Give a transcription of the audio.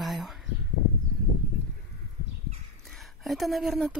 Это, наверное,